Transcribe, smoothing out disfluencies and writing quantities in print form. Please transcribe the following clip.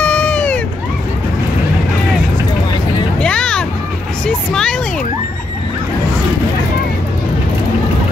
Still liking it? Yeah, she's smiling.